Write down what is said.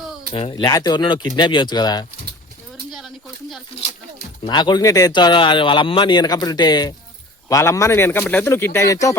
లేకపోతే ఎవరినో కిడ్నాప్ చేయొచ్చు కదా. ఎవరిని చేయాలని కొడుకుని చేయాల్సింది. నా కొడుకునే చేయొచ్చు. వాళ్ళ అమ్మ నీ వెనకంపటి ఉంటే, వాళ్ళ అమ్మ నేను వెనకంపట్లేదు, నువ్వు కిడ్నాప్ చేయొచ్చు.